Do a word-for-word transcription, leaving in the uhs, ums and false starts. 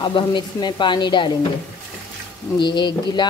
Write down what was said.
अब हम इसमें पानी डालेंगे। ये एक गिलास।